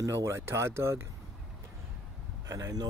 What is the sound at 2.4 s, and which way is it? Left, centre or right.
Speech, right.